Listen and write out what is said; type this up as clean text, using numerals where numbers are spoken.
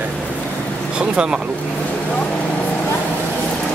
横穿马路。